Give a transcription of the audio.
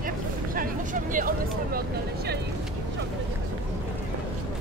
Muszą mnie one same odnaleźć. Ja ich ciągle.